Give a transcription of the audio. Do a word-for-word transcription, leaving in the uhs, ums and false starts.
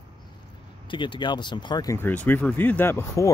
to get to Galveston Park and Cruise. We've reviewed that before.